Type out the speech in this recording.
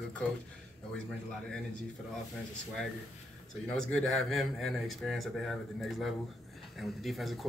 Good coach. Always brings a lot of energy for the offense and swagger. So, you know, it's good to have him and the experience that they have at the next level. And with the defensive